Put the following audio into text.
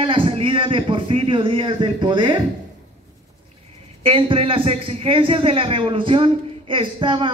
La salida de Porfirio Díaz del poder. Entre las exigencias de la revolución estaba